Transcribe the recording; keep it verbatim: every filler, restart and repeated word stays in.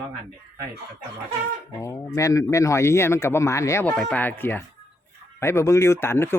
องอันเด็กใส่ตลอดเลย อ๋อแม่นแม่นหอยอยู่เฮียนมันก็บ่หมานแล้วบ่ไปป่าเที่ย ไปบ่เบิ่งริวตันคือ